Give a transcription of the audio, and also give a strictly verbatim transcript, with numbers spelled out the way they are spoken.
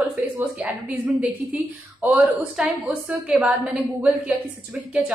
Face wash की advertisement देखी थी और उस टाइम उसके बाद मैंने गूगल किया कि सच में ही क्या।